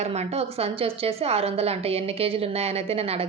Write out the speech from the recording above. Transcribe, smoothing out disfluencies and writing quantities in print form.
అంట. ఒక సంచి వచ్చేసి 600 అంట. ఎన్ని కేజీలు ఉన్నాయని అయితే నేను.